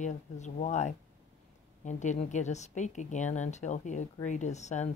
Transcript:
Of his wife, and didn't get to speak again until he agreed his son.